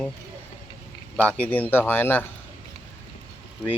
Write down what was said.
বাকি দিন তো হয় না।